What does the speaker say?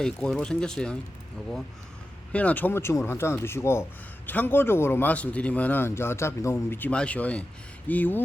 있고 이렇게 생겼어요. 요거 회나 초무침으로 한 장을 드시고, 참고적으로 말씀드리면은 이제 어차피 너무 믿지 마시오. 이.